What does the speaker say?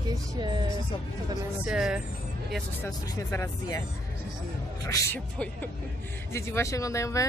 Jakieś, co tam jest? Jezus, ten struś mnie zaraz zje. Proszę się boję. Dzieci właśnie oglądają.